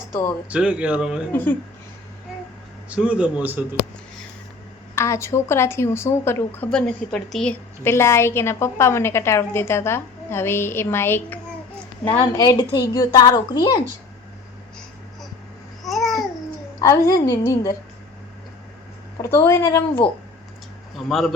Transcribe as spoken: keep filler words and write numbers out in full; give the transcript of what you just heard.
તો હવે. જોયું કે રમે શું રમો છો તું? આ છોકરાથી હું શું કરું ખબર નથી પડતી. પેલા એક એના પપ્પા મને કટાળો દેતા હતા, હવે એમાં એક નામ એડ થઈ ગયું તારો, ક્રિયાંશ. આવે છે ને નીંદર, પણ તો એને રમવો. અમારે.